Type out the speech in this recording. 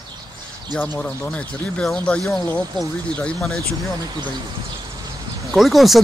Ja moram doneti ribe, a onda i on lopov vidi da ima, neće ni on nikuda ide. Koliko on sad